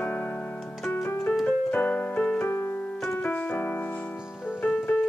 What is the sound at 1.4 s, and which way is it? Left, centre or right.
Music, left.